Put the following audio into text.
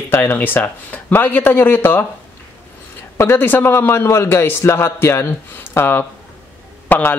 Tayo ng isa. Makikita nyo rito, pagdating sa mga manual guys, lahat yan, pangalan.